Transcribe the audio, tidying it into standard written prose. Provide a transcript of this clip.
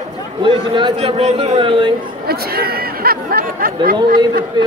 Please do not jump over the railing. They won't leave the field.